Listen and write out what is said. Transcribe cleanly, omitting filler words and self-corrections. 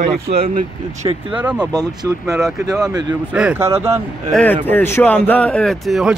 Kayıklarını çektiler ama balıkçılık merakı devam ediyor bu sefer. Evet. Karadan Evet, şu anda evet.